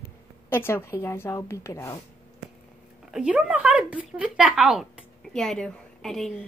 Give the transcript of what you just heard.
It's okay, guys. I'll beep it out. You don't know how to bleep it out. Yeah, I do. Editing.